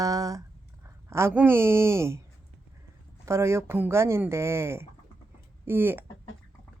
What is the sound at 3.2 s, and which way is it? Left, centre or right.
Speech, right.